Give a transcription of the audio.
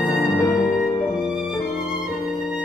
(no speech)